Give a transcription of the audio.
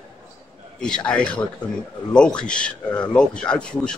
Is eigenlijk een logisch uitvloeisel.